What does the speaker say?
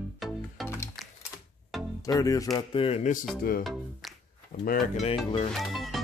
There it is right there, and this is the American Angler.